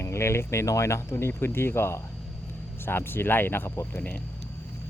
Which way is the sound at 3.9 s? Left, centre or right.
Left.